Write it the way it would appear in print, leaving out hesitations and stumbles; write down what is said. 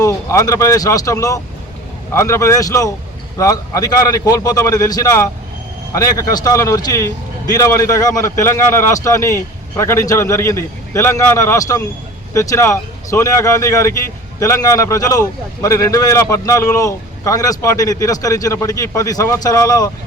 ఆంధ్రప్రదేశ్ రాష్ట్రంలో ఆంధ్రప్రదేశ్లో అధికారాన్ని కోల్పోతామని తెలిసిన అనేక కష్టాలను వచ్చి ధీరవనితగా మన తెలంగాణ రాష్ట్రాన్ని ప్రకటించడం జరిగింది. తెలంగాణ రాష్ట్రం తెచ్చిన సోనియా గాంధీ గారికి తెలంగాణ ప్రజలు మరి 2014లో కాంగ్రెస్ పార్టీని తిరస్కరించినప్పటికీ 10 సంవత్సరాల